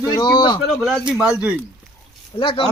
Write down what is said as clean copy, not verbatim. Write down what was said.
જોઈને કિંમત કરો ભલા આદમી, માલ જોઈને. એટલે.